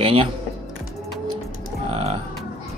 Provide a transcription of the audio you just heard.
Kenya.